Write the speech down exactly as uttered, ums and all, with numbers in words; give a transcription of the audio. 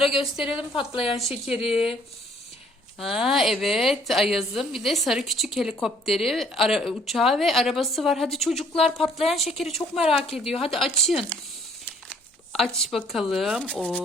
Gösterelim patlayan şekeri. Ha evet, Ayaz'ın bir de sarı küçük helikopteri, ara, uçağı ve arabası var. Hadi çocuklar, patlayan şekeri çok merak ediyor. Hadi açın. Aç bakalım. Oo.